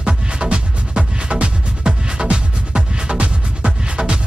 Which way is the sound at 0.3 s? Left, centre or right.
Right.